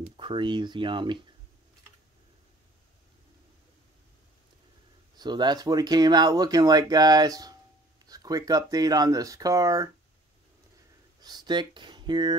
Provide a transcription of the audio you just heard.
Crazy on me. So that's what it came out looking like, guys. It's a quick update on this car. Stick here.